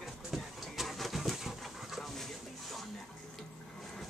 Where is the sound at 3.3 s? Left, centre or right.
Centre.